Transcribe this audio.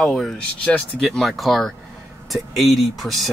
Hours just to get my car to 80%.